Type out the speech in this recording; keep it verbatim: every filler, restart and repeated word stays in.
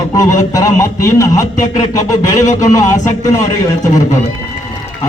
ಮಕ್ಕಳು ಬದುಕ್ತಾರ. ಮತ್ತೆ ಇನ್ನು ಹತ್ತು ಎಕರೆ ಕಬ್ಬು ಬೆಳಿಬೇಕನ್ನೋ ಆಸಕ್ತಿನೂ ಅವರಿಗೆ ಹೆಚ್ಚು ಬರ್ತದೆ.